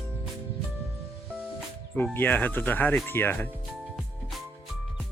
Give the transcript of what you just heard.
ઉગ્યા હે તો સારી થયા હે.